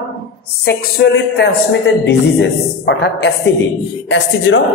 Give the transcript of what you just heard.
Sexually transmitted diseases, অৰ্থাৎ STD, STDৰ।